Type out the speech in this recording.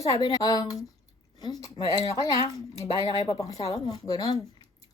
Sabi na, may ano ka na, may bahay na kayo papangasawa mo. Ganon.